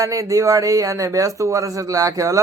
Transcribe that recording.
ની દિવાળી અને બેસતું વર્ષ એટલે આખી અલગ.